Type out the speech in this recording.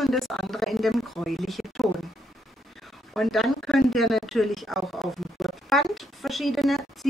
und das andere in dem gräulichen Ton. Und dann könnt ihr natürlich auch auf dem Gurtband verschiedene